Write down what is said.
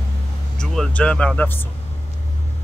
جوا الجامع نفسه.